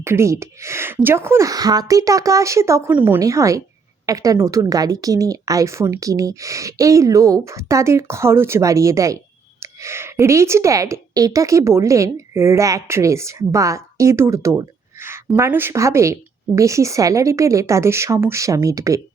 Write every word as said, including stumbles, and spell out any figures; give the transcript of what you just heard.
Grid. যখন হাতে টাকা আসে, তখন মনে হয় একটা নতুন গাড়ি কিনি, আইফোন কিনি। এই লোভ তাদের খরচ বাড়িয়ে দেয়। রিচ ড্যাড এটাকে বললেন র্যাট রেস বা ইঁদুর দৌড়। মানুষ ভাবে বেশি স্যালারি পেলে তাদের সমস্যা মিটবে।